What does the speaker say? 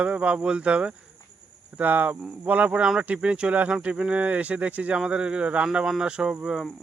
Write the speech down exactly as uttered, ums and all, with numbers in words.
হবে বা বলতে হবে। তা বলার পরে আমরা টিফিনে চলে আসলাম। টিফিনে এসে দেখছি যে আমাদের রান্না বান্না সব।